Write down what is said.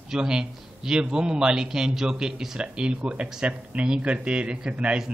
जो हैं, ये वो ममालिक हैं जो कि इसराइल को एक्सेप्ट नहीं करते, रिकग्नाइज।